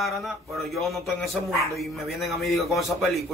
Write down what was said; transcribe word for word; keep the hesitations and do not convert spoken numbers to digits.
Nada, pero yo no estoy en ese mundo y me vienen a mí, digo, con esa película.